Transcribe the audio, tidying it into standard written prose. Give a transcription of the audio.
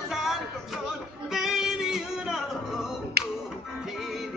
Out of control, baby, you know. Baby.